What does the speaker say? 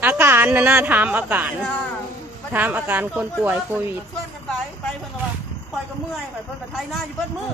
อาการนะนะถามอาการ ถามอาการคนป่วยโควิด ชวนกันไป ไปเพิ่นก็ว่าข่อยก็เมื่อย ข่อยเพิ่นไปไถนาอยู่เบิดมื้อ